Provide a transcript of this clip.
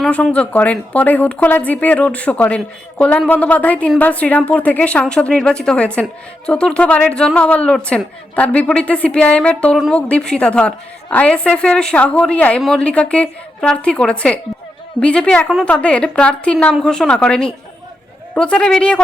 জনসংযোগ করেন। পরে হুডখোলা জিপে রোড শো করেন। কল্যাণ বন্দ্যোপাধ্যায় তিনবার শ্রীরামপুর থেকে সাংসদ নির্বাচিত হয়েছেন, চতুর্থবারের জন্য আবার লড়ছেন। তার বিপরীতে সিপিআইএমের তরুণ মুখ দীপ্সিতা ধর। আইএসএফ এর শাহরিয়ায় মল্লিকাকে প্রার্থী করেছে। বিজেপি এখনও তাদের প্রার্থীর নাম ঘোষণা করেনি। প্রচারে বেরিয়ে।